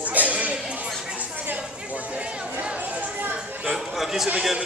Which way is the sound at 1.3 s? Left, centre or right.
Right.